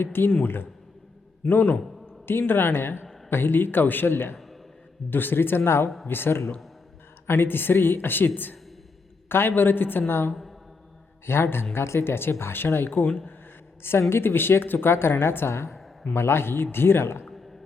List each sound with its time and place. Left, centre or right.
0.0 s speech: left
0.4 s speech: left
1.4 s a man's voice: left
2.5 s speech: left
4.1 s a man's voice: left
5.1 s a woman's voice: left
6.1 s speech: left
7.3 s speech: left
9.3 s speech: left
10.1 s speech: left
14.1 s a woman's voice: left
16.1 s a man's voice: left